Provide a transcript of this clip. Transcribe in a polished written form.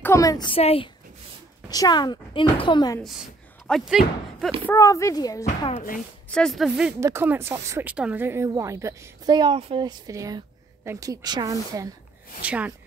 Comments say chant in the comments. I think, but for our videos apparently, it says the comments aren't switched on. I don't know why, but if they are for this video, then keep chanting. Chant.